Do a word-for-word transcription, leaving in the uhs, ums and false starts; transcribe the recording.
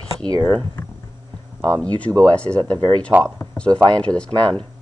Here, um, YouTube O S is at the very top. So if I enter this command,